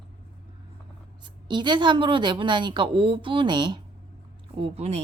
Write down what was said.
2대 3으로 내분하니까 5분의